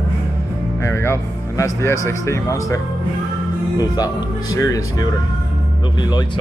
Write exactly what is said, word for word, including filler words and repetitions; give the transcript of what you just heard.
There we go. And that's the S X T Monster. Love that one. Serious scooter. Lovely lights.